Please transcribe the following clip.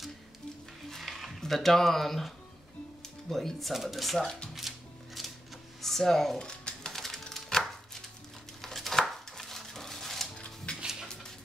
The Dawn will eat some of this up. So.